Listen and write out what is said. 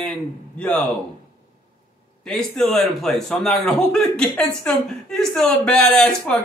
And yo, they still let him play, so I'm not gonna hold it against him. He's still a badass fucking.